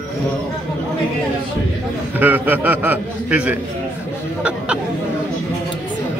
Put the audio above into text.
Is it?